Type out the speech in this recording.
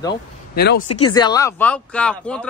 Então, né não? Se quiser lavar o carro contra